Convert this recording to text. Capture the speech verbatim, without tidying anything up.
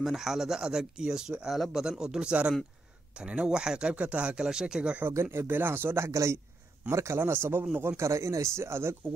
Xaalado adag iyo su-aalo badan oo dul saaran. Tanina waxay qayb ka tahay kala shakiga xooggan ee beelahan soo dhex galay, mar kalena sabab noqon kara inay si adag.